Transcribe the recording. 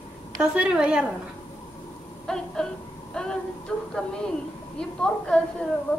Þá þurfum við að jarða hana. En þetta er dúkkan mín. Ég borgaði fyrir hana.